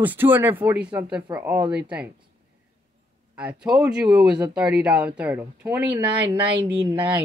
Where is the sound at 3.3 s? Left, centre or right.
Centre.